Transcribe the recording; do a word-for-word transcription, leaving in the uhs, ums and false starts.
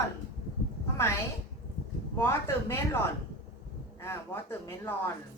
ผ้าไหม Watermelon อ่า watermelon.